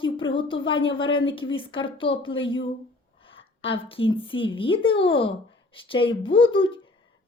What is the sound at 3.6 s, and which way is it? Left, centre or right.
A woman's voice, left.